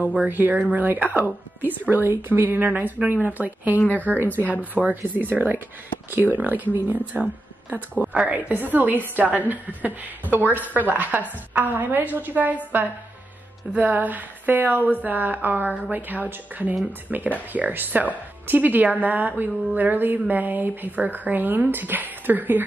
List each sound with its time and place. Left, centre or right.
0.0 s a woman's voice: centre
13.7 s a woman's voice: centre